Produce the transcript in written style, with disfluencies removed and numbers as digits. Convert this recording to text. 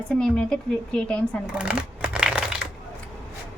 Person name అయితే 3 times అనుకోండి.